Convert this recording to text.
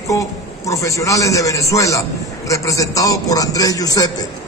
Profesionales de Venezuela, representado por Andrés Giuseppe.